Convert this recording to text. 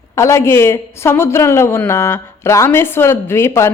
అలాగే సముద్రంలో ఉన్న రామేశ్వర ద్వీపాన్ని.